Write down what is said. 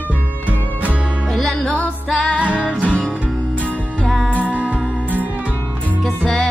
Quella nostalgia che